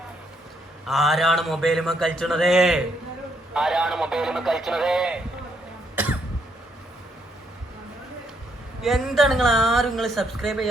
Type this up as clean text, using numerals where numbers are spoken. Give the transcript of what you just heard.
ആരാണ് മൊബൈലുമ്മ കളിച്ചണത്? ആരാണ് മൊബൈലുമ്മ കളിച്ചണത്? എന്താണ് നിങ്ങൾ ആരും നിങ്ങൾ സബ്സ്ക്രൈബ്?